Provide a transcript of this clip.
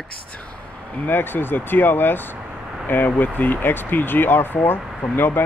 Next is the TLS and with the XPG R4 from Nailbender.